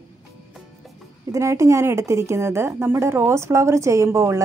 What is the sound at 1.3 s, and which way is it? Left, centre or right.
A woman's voice, right.